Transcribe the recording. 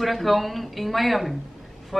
Furacão em Miami.